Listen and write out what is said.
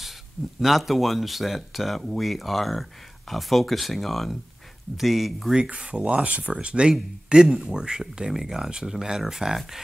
Not the ones that we are focusing on, the Greek philosophers. They didn't worship demigods, as a matter of fact.